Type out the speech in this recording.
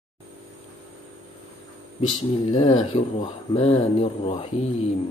Bismillahirrahmanirrahim.